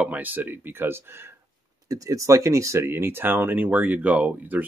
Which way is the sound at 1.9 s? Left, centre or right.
Right.